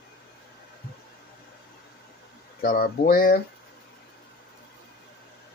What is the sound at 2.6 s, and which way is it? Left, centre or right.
Speech, left.